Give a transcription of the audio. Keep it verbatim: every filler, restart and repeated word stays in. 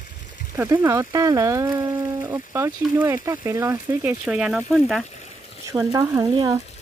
Thầu thứ mà ta lỡ ô bao chi nuôi ta phải lo xứ cái số nhà nó phân ta xuân tao hàng liao.